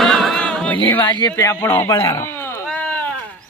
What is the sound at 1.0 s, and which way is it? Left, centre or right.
Speech, centre.